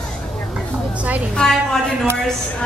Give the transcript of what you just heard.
Exciting. Hi, I'm Audrey Norris.